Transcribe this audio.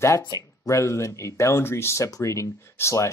That thing, rather than a boundary separating slash.